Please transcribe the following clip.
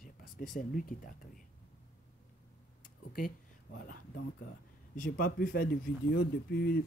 Parce que c'est lui qui t'a créé. Ok? Voilà. Donc, je n'ai pas pu faire de vidéo depuis.